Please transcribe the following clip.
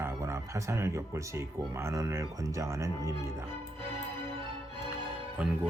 하거나 파산을 겪을 수 있고 만원을 권장하는 운입니다. 권고.